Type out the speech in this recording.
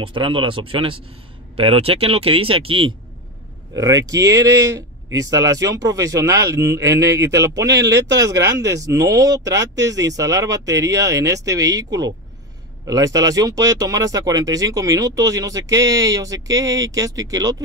Mostrando las opciones. Pero chequen lo que dice aquí. Requiere instalación profesional y te lo pone en letras grandes. No trates de instalar batería en este vehículo. La instalación puede tomar hasta 45 minutos y no sé qué, y no sé qué, y que esto y que el otro.